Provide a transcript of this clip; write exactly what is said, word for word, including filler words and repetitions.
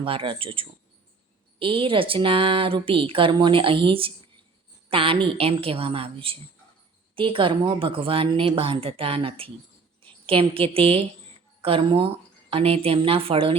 રચું છું. એ રચનારૂપી કર્મોને અહીં જ તાની એમ કહેવામાં આવ્યું છે. તે કર્મો ભગવાનને બાંધતા નથી, કેમ કે તે કર્મો અને તેમના ફળોની.